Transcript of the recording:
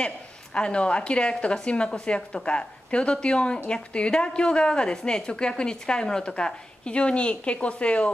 アキラ訳とかシンマコス訳とかテオドティオン訳とユダヤ教側がですね、直訳に近いものとか、非常に傾向性を。